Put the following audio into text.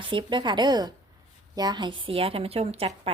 50ด้วยค่ะเด้อ อย่าให้เสียท่านผู้ชมจัดไป